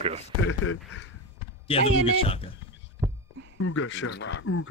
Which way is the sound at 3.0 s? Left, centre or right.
Centre.